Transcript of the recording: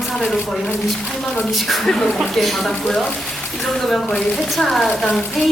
사례로 거의 한 28만 원, 29만 원 넘게 받았고요. 이 정도면 거의 회차당